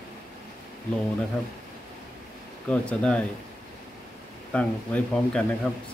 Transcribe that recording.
Low นะครับ ก็จะได้ตั้งไว้พร้อมกันนะครับ